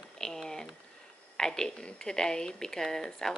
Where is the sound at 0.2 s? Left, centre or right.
Centre.